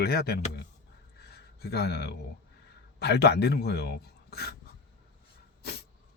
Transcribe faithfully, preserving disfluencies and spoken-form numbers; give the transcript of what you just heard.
해야 되는 거예요. 그러니까 뭐 말도 안 되는 거예요.